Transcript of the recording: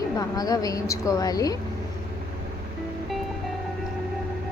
బాగా వేయించుకోవాలి.